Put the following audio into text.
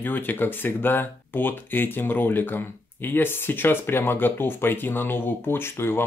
Как всегда, под этим роликом. И я сейчас прямо готов пойти на новую почту и вам